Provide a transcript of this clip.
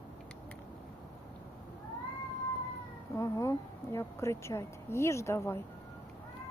Ого, як кричать. Їж давай.